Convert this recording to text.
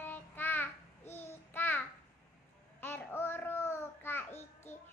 K I K R U R K I K.